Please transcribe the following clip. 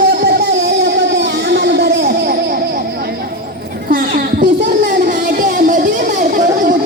ಹೋಗ್ಕೊತ ಎಲ್ಲಿ ಹೋಗ್ಕೊತ ಆಮೇಲೆ ಬರೇ. ಪಿಸರ್ ನನ್ನ ಹಾಟಿ ಮದ್ವೆ ಮಾಡ್ಕೊಂಡು.